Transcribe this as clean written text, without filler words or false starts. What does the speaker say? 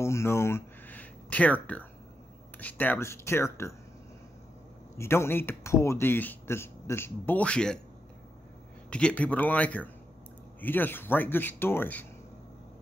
Known character, established character. You don't need to pull this bullshit to get people to like her. You just write good stories.